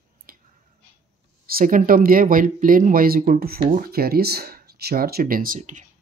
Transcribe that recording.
Second term दिया है, while plane y is equal to 4 carries charge density.